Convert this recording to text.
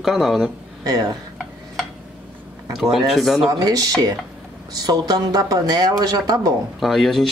Canal, né? É. Agora é só mexer. Soltando da panela já tá bom. Aí a gente